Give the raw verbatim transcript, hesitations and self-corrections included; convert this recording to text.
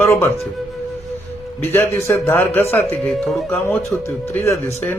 બરોબર થયું. બીજા દિવસે ધાર ઘસાતી ગઈ, થોડું કામ ઓછું થયું. ત્રીજા દિવસે.